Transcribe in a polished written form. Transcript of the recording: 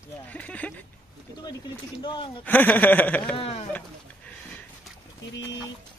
Ya. Itu mah dikelitikin doang. Nah. Ke kiri.